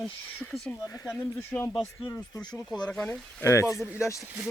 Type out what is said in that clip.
Şu kısımlarda kendimizi şu an bastırıyoruz turşuluk olarak hani. Çok fazla bir ilaçlık bir